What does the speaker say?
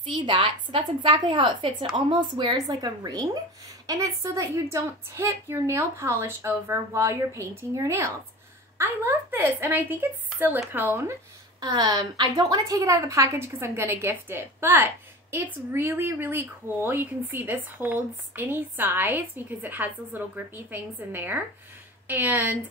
See that? So that's exactly how it fits. It almost wears like a ring, and it's so that you don't tip your nail polish over while you're painting your nails. I love this, and I think it's silicone. I don't want to take it out of the package because I'm going to gift it, but it's really, really cool. You can see this holds any size because it has those little grippy things in there. And